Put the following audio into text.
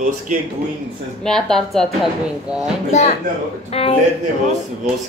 Ոսկե գույն, սենց Մի հատ արծաթագույն կա։ Բլեդնե ոսկե։